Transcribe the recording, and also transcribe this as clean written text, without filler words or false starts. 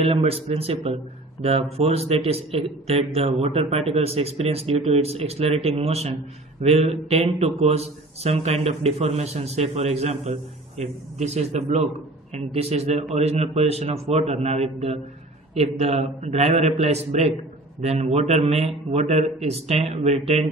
Lambert's principle, the force that the water particles experience due to its accelerating motion will tend to cause some kind of deformation. Say for example, if this is the block and this is the original position of water. Now if the driver applies brake, then water will tend